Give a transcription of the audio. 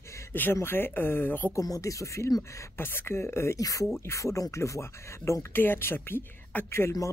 J'aimerais recommander ce film parce que il faut donc le voir. Donc Tehachapi, actuellement.